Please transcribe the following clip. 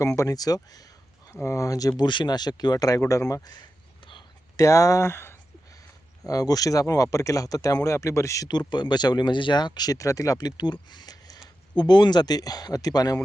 कंपनीचं जे बुरशीनाशक किंवा ट्रायकोडर्मा त्या गोष्टीचा आपण वापर केला होता. त्यामुळे आपली बरीचशी तूर बचावली. म्हणजे ज्या क्षेत्रातील आपली तूर उबवून जाते अति पाण्यामुळे.